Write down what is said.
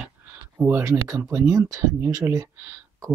важный компонент, нежели.